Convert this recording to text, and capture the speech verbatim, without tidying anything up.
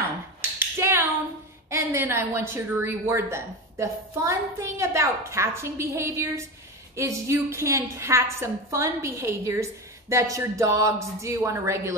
Down, and then I want you to reward them. The fun thing about catching behaviors is you can catch some fun behaviors that your dogs do on a regular